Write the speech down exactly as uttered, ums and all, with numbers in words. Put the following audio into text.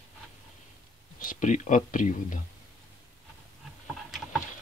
От привода.